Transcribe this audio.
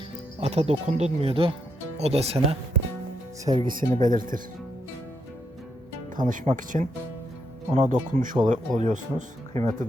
Ata dokundun muydu? O da sana sevgisini belirtir. Tanışmak için ona dokunmuş oluyorsunuz kıymetli.